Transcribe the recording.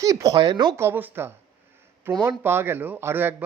কি ভয়ানক অবস্থা! প্রমাণ পাওয়া গেল আরও একবার।